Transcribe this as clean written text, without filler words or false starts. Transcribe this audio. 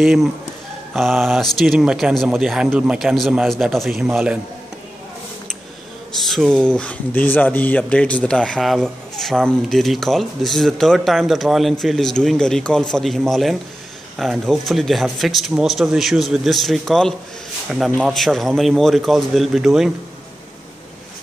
Steering mechanism or the handle mechanism as that of a Himalayan. So these are the updates that I have from the recall. This is the third time that Royal Enfield is doing a recall for the Himalayan, and hopefully they have fixed most of the issues with this recall, and I'm not sure how many more recalls they'll be doing.